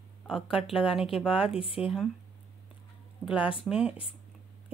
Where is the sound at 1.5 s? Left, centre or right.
Centre.